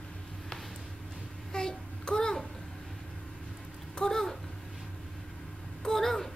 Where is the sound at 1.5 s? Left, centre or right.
Centre.